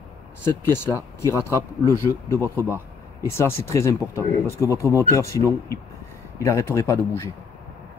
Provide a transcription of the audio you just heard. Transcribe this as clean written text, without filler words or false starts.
Cette pièce-là qui rattrape le jeu de votre barre. Et ça, c'est très important parce que votre moteur, sinon, il n'arrêterait pas de bouger.